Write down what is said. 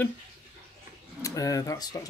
That's